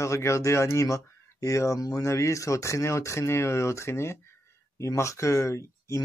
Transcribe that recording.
Regarder à Nîmes. Et à mon avis, c'est au traîner, au traîner, au traîner. Il marque.